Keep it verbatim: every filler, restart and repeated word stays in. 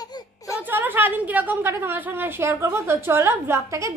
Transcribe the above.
তো চলো সারাদিন কিরকম কাটে তোমাদের সঙ্গে শেয়ার করবো। তো চলো ব্লগটাকে।